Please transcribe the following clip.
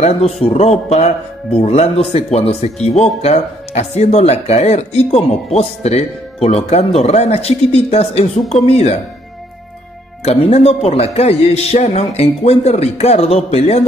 Su ropa, burlándose cuando se equivoca, haciéndola caer y como postre, colocando ranas chiquititas en su comida. Caminando por la calle, Shannon encuentra a Ricardo peleando.